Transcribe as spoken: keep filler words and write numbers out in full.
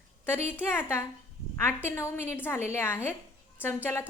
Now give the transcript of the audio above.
तर इथे आता आठ ते नऊ मिनिट झालेले आहेत. चमच्याला.